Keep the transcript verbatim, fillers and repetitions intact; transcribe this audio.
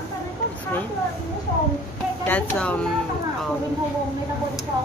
Excuse me. That's um um.